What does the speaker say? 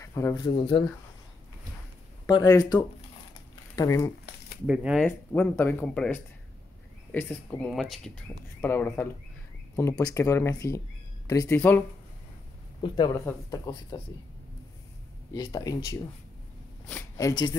Para ver si funciona. Para esto también venía este. Bueno, también compré este. Este es como más chiquito. Este es para abrazarlo. Uno pues que duerme así, triste y solo. Pues te abrazas esta cosita así. Y está bien chido. El chiste.